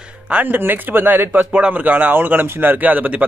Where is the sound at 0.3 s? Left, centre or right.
Right.